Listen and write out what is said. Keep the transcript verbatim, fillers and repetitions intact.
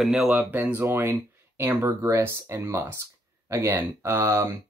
Vanilla, benzoin, ambergris, and musk. Again, um,